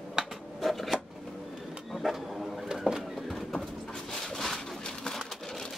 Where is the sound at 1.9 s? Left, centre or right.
Centre.